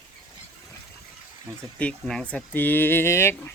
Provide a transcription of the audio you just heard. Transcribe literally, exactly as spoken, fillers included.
หนังสติ๊กหนังสติ๊ก